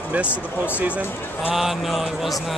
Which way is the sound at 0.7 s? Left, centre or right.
Right.